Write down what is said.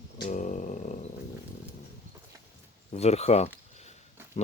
Верха.